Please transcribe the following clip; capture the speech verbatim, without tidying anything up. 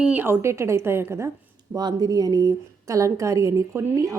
Outdated అవుతాయి కదా, బాందిని అని, కలంకారీ అని కొన్ని.